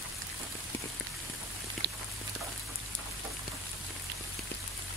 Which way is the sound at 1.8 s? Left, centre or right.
Right.